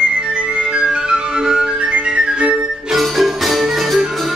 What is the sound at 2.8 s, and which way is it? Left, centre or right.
Music, centre.